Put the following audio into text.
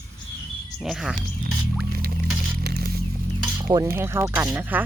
เนี่ยค่ะ คนให้เข้ากันนะคะ